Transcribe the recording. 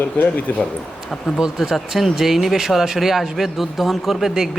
করে নিতে পারবেন। আপনি বলতে চাচ্ছেন যেই নিবে সরাসরি আসবে, দুধ দহন করবে, দেখবে।